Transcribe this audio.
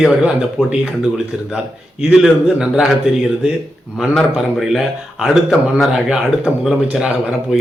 அவர்கள் அந்த போட்டியை கண்டுகளித்திருந்தார். இதிலிருந்து நன்றாக தெரிகிறது, மன்னர் பரம்பரையில் அடுத்த மன்னராக, அடுத்த முதலமைச்சராக வரப்போகிற.